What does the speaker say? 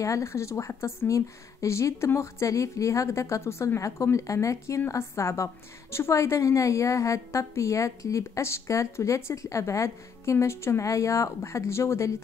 اللي خرجت بواحد التصميم جد مختلف اللي هكذا كتوصل معكم الأماكن الصعبة. شوفوا أيضا هنايا هاد الطابيات اللي بأشكال ثلاثية الأبعاد كما شفتوا معايا بواحد الجودة اللي.